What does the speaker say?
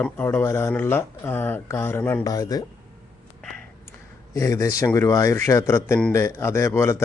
അവിടെ വരാനുള്ള കാരണം ഉണ്ടായത്. ഏകദേശം ഗുരുവായൂർ ക്ഷേത്രത്തിന്റെ അതേപോലെ.